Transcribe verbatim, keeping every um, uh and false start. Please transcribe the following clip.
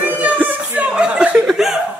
S kim ja živim?